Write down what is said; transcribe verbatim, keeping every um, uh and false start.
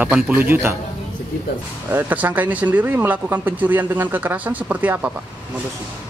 delapan puluh juta. Sekitar. Eh, tersangka ini sendiri melakukan pencurian dengan kekerasan seperti apa, Pak? Modusnya.